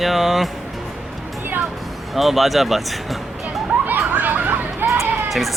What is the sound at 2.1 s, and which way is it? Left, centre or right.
Speech, centre.